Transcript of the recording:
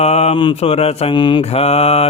సురసంఘా.